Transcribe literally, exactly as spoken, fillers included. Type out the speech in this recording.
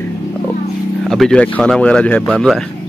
अभी जो है खाना वगैरह जो है बन रहा है।